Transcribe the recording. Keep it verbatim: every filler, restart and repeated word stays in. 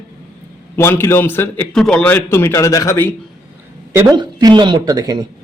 One kilo ওমসের, একটু tolerate তো মিটারে দেখাবেই। এবং তিন নম্বরটা দেখে নিই।